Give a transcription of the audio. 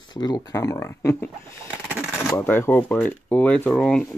Little camera. But I hope I later on.